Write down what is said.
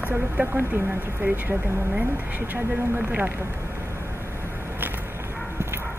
Este o luptă continuă între fericirea de moment și cea de lungă durată.